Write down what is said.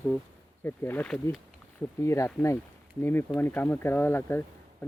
असो, शेतकऱ्याला कधी सुट्टी राहत नाही. नेहमीप्रमाणे कामं करावं लागतात. पण.